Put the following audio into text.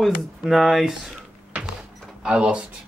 Was nice. I lost.